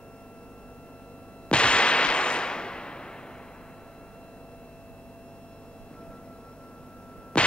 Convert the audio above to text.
(no speech)